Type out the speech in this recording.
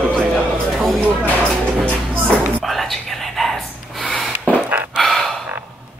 Hola, chiquilines.